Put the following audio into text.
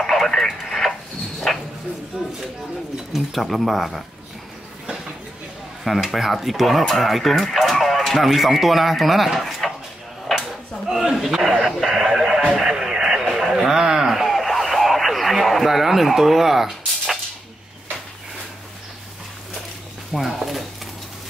จับลำบากอ่ะ นั่นนะไปหาอีกตัวแล้วไปหาอีกตัวแล้ว นั่นมีสองตัวนะตรงนั้นอ่ะ ได้แล้วหนึ่งตัว ว่า